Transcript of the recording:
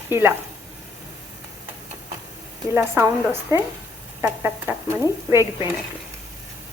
ఇలా ఇలా సౌండ్ వస్తే టక్ టక్ టక్ మని వేగిపోయినట్లు.